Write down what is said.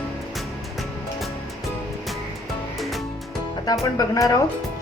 आता आपण बघणार आहोत.